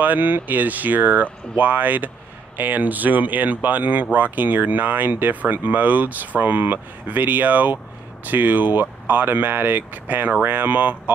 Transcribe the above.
Button is your wide and zoom in button, rocking your 9 different modes from video to automatic panorama,